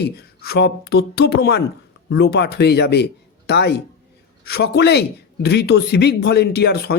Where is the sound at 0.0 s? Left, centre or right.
Left.